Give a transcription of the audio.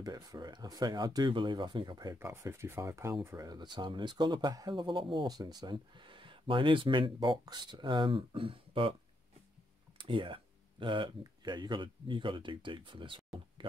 A bit for it. I do believe I paid about £55 for it at the time, and it's gone up a hell of a lot more since then. Mine is mint boxed, but yeah, you got to dig deep for this one.